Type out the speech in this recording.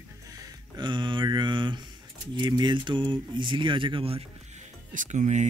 और ये मेल तो इजीली आ जाएगा बाहर। इसको मैं।